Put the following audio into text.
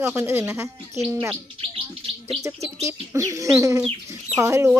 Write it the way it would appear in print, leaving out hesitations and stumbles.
กว่าคนอื่นนะคะ กินแบบ จุ๊บจุ๊บจิ๊บจิ๊บ พอให้รู้